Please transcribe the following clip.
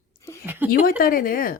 2월 달에는